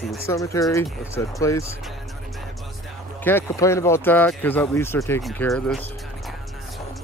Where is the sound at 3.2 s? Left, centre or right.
Centre.